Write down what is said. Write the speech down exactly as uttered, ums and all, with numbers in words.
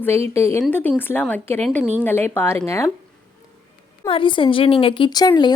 Weight எந்த திங்ஸ்லாம் வைக்கிறேன்ட்டு நீங்களே பாருங்கள். மாதிரி செஞ்சு நீங்கள் கிச்சன்லேயும்.